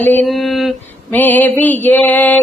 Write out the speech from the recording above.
மேவிய.